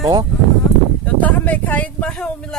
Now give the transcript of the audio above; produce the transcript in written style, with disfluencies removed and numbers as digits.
Bom? Eu tava meio caído, mas eu me